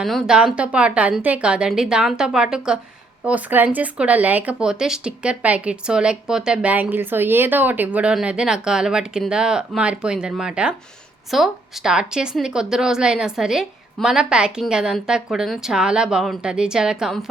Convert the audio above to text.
దాంతోపాటు అంతే కాదండి, దాంతోపాటు ఓ స్క్రంచెస్ కూడా లేకపోతే స్టిక్కర్ ప్యాకెట్స్ లేకపోతే బ్యాంగిల్స్ ఏదో ఒకటి ఇవ్వడం అనేది నాకు అలవాటు కింద మారిపోయిందనమాట. సో స్టార్ట్ చేసింది కొద్ది రోజులైనా సరే మన ప్యాకింగ్ అదంతా కూడా చాలా బాగుంటుంది, చాలా.